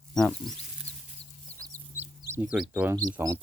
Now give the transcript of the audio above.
ครับ นี่ก็อีกตัวสอง